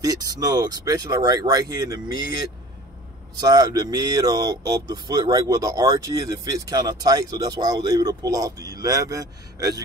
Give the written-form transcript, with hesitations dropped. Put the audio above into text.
Fit snug, especially right here in the mid side, the mid of the foot, right where the arch is. It fits kind of tight, so that's why I was able to pull off the 11. As you